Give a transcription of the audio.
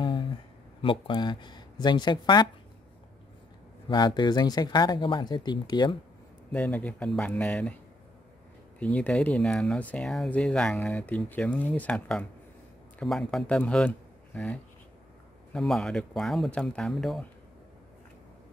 Mục danh sách phát, và từ danh sách phát các bạn sẽ tìm kiếm. Đây là cái phần bản lề này. Thì như thế thì là nó sẽ dễ dàng tìm kiếm những cái sản phẩm các bạn quan tâm hơn. Đấy. Nó mở được quá 180 độ.